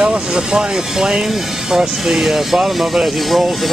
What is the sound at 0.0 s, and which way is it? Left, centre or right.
Speech, centre.